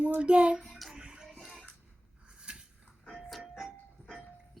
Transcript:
Burger.